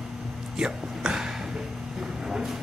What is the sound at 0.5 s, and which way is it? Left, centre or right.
Speech, centre.